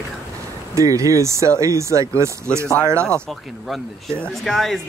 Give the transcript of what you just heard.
Dude, he was like, let's fire it off. Fucking run this shit. Yeah. This guy is